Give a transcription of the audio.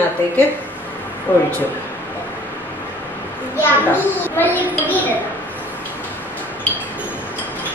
അതിനകത്തേക്ക് ഒഴിച്ചു. മല്ലിപ്പൊടി ഇടണം.